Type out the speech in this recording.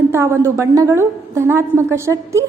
ಒಂದು ಬಣ್ಣಗಳು ಧನಾತ್ಮಕ ಶಕ್ತಿ.